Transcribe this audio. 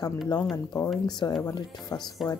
Long and boring, so I wanted to fast forward.